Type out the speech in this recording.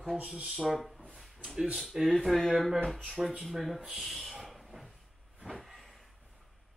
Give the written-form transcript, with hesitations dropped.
Course, it's 8 a.m. and 20 minutes.